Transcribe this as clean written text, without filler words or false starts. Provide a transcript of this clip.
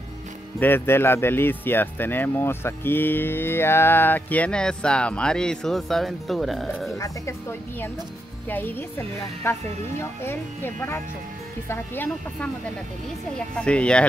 Desde Las Delicias tenemos aquí a quienes, a Mari y sus aventuras. Fíjate que estoy viendo que ahí dice, mira, Caserío El Quebracho. Quizás aquí ya nos pasamos de Las Delicias y ya estamos. Sí, ya es